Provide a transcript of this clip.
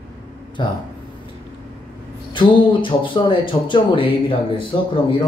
자, 두 접선의 접점을 AB라고 했어. 그럼 이런